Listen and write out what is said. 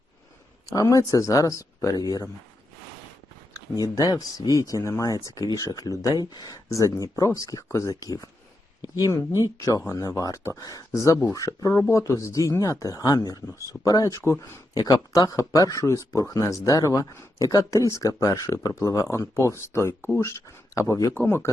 А ми це зараз перевіримо. Ніде в світі немає цікавіших людей за дніпровських козаків. Їм нічого не варто, забувши про роботу, здійняти гамірну суперечку, яка птаха першою спурхне з дерева, яка тріска першою пропливе он повз той кущ, або в якому.